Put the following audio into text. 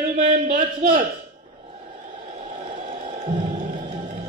Եմ բացված։